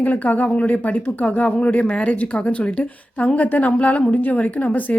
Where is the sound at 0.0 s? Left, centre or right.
Left.